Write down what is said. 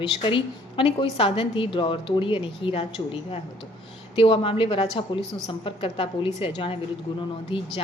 પ્રવેશ કરી અને કોઈ સાધનથી ડ્રોઅર તોડી અને હીરા ચોરી ગયો હતો. તેઓ આ મામલે વરાછા પોલીસનો સંપર્ક કરતા પોલીસે અજાણ્યા વિરુદ્ધ ગુનો નોંધી.